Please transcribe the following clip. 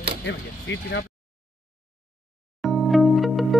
ए भैया, सीट।